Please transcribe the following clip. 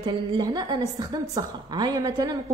لهنا أنا استخدمت صخرة، هاي مثلا.